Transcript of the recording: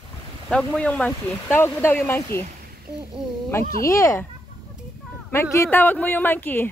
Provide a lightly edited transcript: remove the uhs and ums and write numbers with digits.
Tawag mo yung monkey. Tawag mo daw yung monkey. Monkey! Monkey, tawag mo yung monkey.